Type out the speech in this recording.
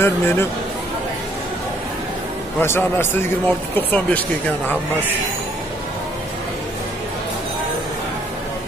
Meni mana shunaqa narsa 26,95 ga ekan hammasi.